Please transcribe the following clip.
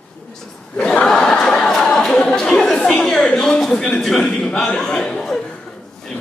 He was a senior, no one was going to do anything about it, right?